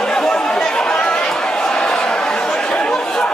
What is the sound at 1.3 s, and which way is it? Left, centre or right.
Chatter, centre.